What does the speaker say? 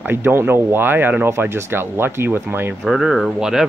I don't know why. I don't know if I just got lucky with my inverter.